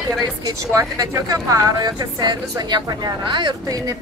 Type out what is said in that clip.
Yra įskaičiuoti, bet jokio baro, jokio serviso, nieko nėra ir tu eini.